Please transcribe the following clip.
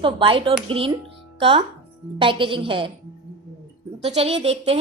तो वाइट और ग्रीन का पैकेजिंग है। तो चलिए देखते हैं।